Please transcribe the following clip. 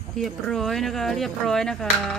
เรียบร้อยนะคะ เรียบร้อยนะคะ